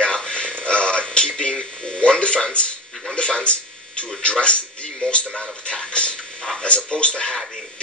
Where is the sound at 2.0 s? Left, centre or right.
Left.